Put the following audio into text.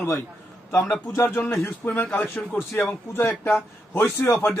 ভাই, তো আমরা পূজার জন্য হিউজ পরিমাণ কালেকশন করছি এবং পূজায় একটা হইচই অফার।